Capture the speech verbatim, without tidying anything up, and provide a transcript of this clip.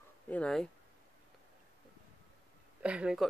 You know. And they've got